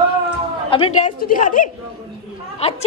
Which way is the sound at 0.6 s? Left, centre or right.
Centre.